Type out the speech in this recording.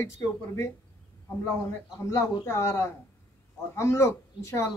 के ऊपर भी हमला होते आ रहा है और हम लोग इंशाअल्लाह।